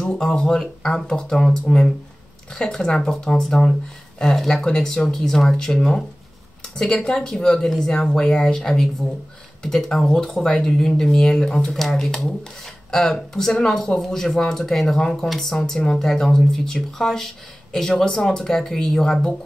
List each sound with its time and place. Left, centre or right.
0.0 s speech: centre
6.8 s speech: centre
10.3 s speech: centre
10.9 s speech: centre